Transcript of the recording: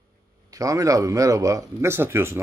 Kamil abi merhaba. Ne satıyorsun?